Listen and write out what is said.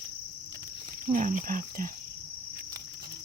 งามคักจ้ะ